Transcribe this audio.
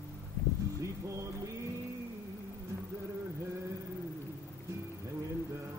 See for me that her hair hanging down.